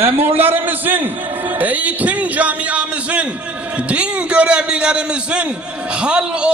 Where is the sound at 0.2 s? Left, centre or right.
Right.